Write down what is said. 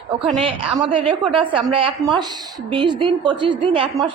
ওখানে আমাদের রেকর্ড আছে, আমরা 1 মাস 20 দিন 25 দিন 1 মাস।